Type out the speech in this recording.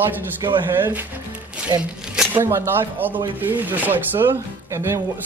I like to just go ahead and bring my knife all the way through, just like so, and then